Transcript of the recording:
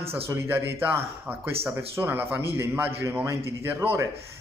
Solidarietà a questa persona, alla famiglia, immagino i momenti di terrore.